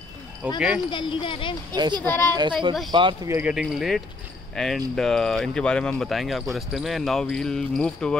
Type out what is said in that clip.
Okay, जल्दी कर रहे हैं इसकी तरह। As per Parth we are getting late and इनके बारे में हम बताएंगे आपको रास्ते में। Now we will move toward.